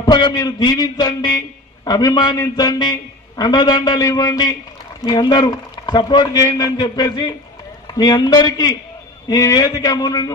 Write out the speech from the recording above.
తప్పక మీరు దీవించండి, అభిమానించండి, అండదండలు ఇవ్వండి, మీ అందరూ సపోర్ట్ చేయండి అని చెప్పేసి మీ అందరికీ ఈ వేదిక.